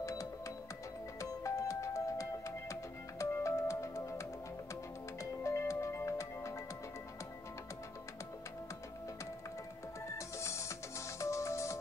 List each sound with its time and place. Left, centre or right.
0.0 s music: left
5.2 s music: left
10.1 s music: left